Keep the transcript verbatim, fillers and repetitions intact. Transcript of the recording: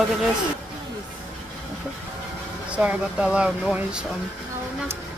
Look at this. Okay. Sorry about that loud noise. Um.